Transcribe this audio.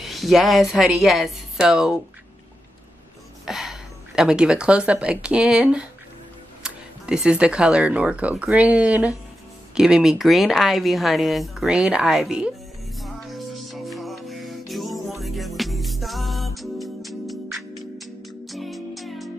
Yes, honey, yes. So I'm gonna give a close-up again. This is the color Norco Green, giving me green ivy, honey, green ivy.